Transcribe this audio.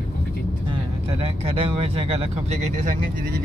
Complicated. Ha, kadang-kadang macam kalau complicated sangat, jadi.